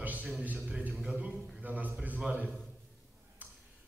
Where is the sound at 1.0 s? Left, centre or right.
Centre.